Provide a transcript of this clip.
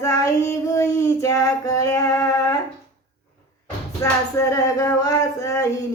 जाई गुईच्या कळ्या, सासर गवासाई.